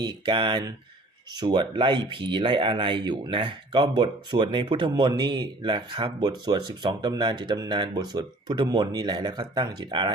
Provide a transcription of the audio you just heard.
การ สวดไล่ผีไล่อะไรอยู่นะ ก็บทสวดในพุทธมนต์นี่แหละครับ บทสวด 12 ตำนาน 7 ตำนาน บทสวดพุทธมนต์นี่แหละ แล้วก็ตั้งจิตอารา